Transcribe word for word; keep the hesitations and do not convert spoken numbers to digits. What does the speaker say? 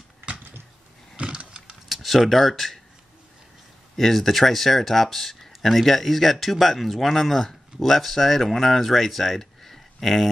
So Dart is the Triceratops, and they've got he's got two buttons, one on the left side and one on his right side. And